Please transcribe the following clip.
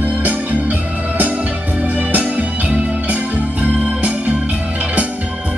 (no speech)